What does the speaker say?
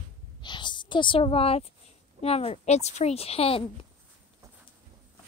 To survive. Remember, it's pretend.